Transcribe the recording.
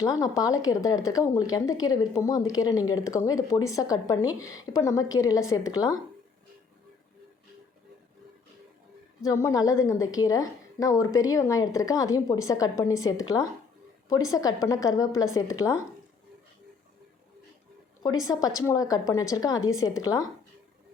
நான் பாலக்கீரை தான் எடுத்துருக்கேன். உங்களுக்கு எந்த கீரை விருப்பமோ அந்த கீரை நீங்கள் எடுத்துக்கோங்க. இதை பொடிசாக கட் பண்ணி இப்போ நம்ம கீரையெல்லாம் சேர்த்துக்கலாம். இது ரொம்ப நல்லதுங்க இந்த கீரை. நான் ஒரு பெரிய வெங்காயம் எடுத்திருக்கேன், அதையும் பொடிசாக கட் பண்ணி சேர்த்துக்கலாம். பொடிசாக கட் பண்ண கருவேப்பிலை சேர்த்துக்கலாம். பொடிசாக பச்சை மிளகா கட் பண்ணி வச்சுருக்கேன், அதையும் சேர்த்துக்கலாம்.